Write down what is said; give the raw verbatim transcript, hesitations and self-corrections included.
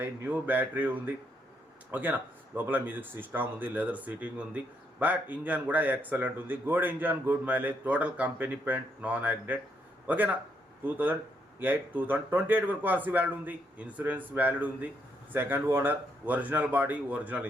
New battery ఉంది, ఓకేనా? లోపల మ్యూజిక్ సిస్టమ్ ఉంది, లెదర్ సీటింగ్ ఉంది. బట్ ఇంజన్ కూడా ఎక్సలెంట్ ఉంది. Good engine, good mileage, total company paint, non accident, ఓకేనా? Two thousand eight, two thousand twenty eight వరకు ఆర్సీ వ్యాలిడ్ ఉంది, ఇన్సూరెన్స్ వ్యాలిడ్ ఉంది. Second owner, original body, original.